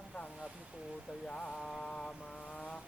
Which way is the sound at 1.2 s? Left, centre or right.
Left.